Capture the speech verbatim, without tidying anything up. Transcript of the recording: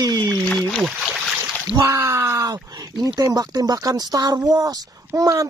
Wah. Wow, ini tembak-tembakan Star Wars. Mantap.